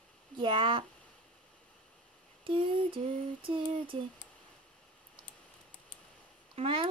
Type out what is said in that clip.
Yeah. Do, do, do, do. Am I